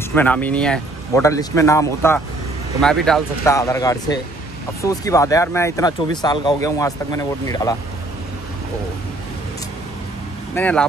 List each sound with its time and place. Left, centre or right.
0.1 s speech: centre
10.5 s speech: centre